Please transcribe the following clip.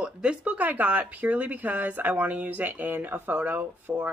This book I got purely because I want to use it in a photo for